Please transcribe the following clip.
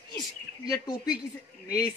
इस ये टोपी किसे मैं।